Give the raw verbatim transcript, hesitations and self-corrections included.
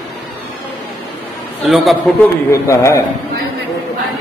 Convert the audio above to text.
इन लोगों का फोटो भी होता है।